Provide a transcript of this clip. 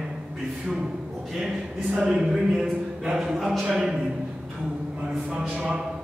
Perfume. Okay, these are the ingredients that you actually need to manufacture.